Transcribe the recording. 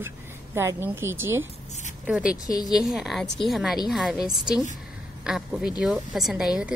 Gardening कीजिए। तो देखिए ये है आज की हमारी हार्वेस्टिंग। आपको वीडियो पसंद आई हो तो।